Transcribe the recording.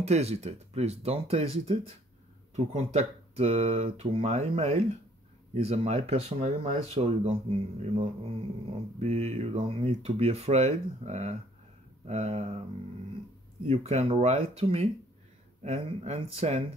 Hesitate, please don't hesitate to contact to my email. Is my personal email, so you don't need to be afraid. You can write to me and send.